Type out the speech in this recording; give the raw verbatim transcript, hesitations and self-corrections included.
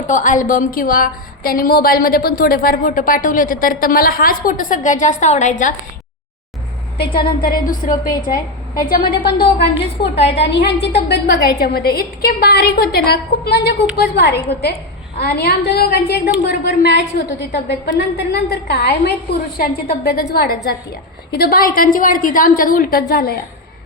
Photo album किंवा त्यांनी मोबाईलमध्ये पण थोडेफार फोटो पाठवले होते, तर तर मला हाच फोटो सगळ्यात जास्त आवडायचा. त्याच्यानंतर हे दुसरं पेज आहे, ह्याच्यामध्ये पण दोघांचेच फोटो आहेत आणि ह्यांची तब्येत बघायच्यामध्ये इतके बारीक होते ना, खूप म्हणजे खूपच बारीक होते. आणि आमच्या दोघांची एकदम बरोबर मॅच होत होती तब्येत. पण नंतर नंतर काय माहीत पुरुषांची तब्येतच वाढत जाते. इथं बायकांची वाढती तर आमच्यात उलटच झालं या.